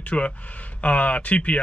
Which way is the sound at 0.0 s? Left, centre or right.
Left.